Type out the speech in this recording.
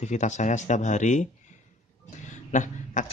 Aktivitas saya setiap hari. Nah,